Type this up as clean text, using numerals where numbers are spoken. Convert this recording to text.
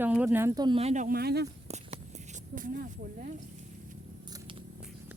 ต้องรดน้ำต้นไม้ดอกไม้นะ ช่วงหน้าฝนแล้ว